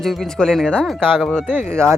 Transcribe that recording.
చూపించుకోలేను కదా, కాకపోతే.